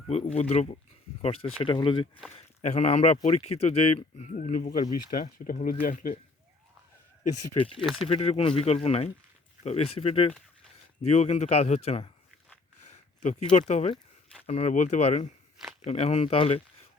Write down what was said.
উপদ্রব করছে। সেটা হলো যে এখন আমরা পরীক্ষিত যেই উগনি পোকার বিষটা, সেটা হলো যে আসলে এসিফেটের কোনো বিকল্প নাই। তো এসিফেটের দিয়েও কিন্তু কাজ হচ্ছে না। তো কী করতে হবে আপনারা বলতে পারেন। তো এখন তাহলে।